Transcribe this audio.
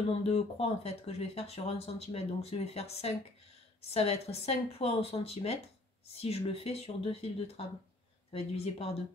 Le nombre de croix en fait que je vais faire sur 1 centimètre. Donc je vais faire 5, ça va être 5 points au centimètre si je le fais sur deux fils de trame. Ça va être divisé par 2.